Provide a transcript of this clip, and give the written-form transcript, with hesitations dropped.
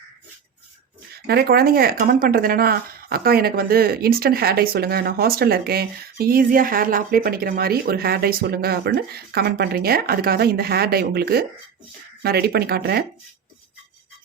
நிறைய குழந்தைங்க கமெண்ட் பண்ணுறது என்னென்னா, அக்கா எனக்கு வந்து instant hair dye சொல்லுங்கள், நான் ஹாஸ்டலில் இருக்கேன், ஈஸியாக ஹேரில் அப்ளை பண்ணிக்கிற மாதிரி ஒரு ஹேர் டை சொல்லுங்கள் அப்படின்னு கமெண்ட் பண்ணுறீங்க. அதுக்காக தான் இந்த ஹேர் டை உங்களுக்கு நான் ரெடி பண்ணி காட்டுறேன்.